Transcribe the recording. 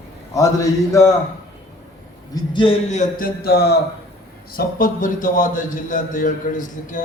ಆದರೆ ಈಗ ವಿದ್ಯೆಯಲ್ಲಿ ಅತ್ಯಂತ ಸಂಪದ್ಭರಿತವಾದ ಜಿಲ್ಲೆ ಅಂತ ಹೇಳ್ಕೊಳ್ಳಿಸ್ಲಿಕ್ಕೆ.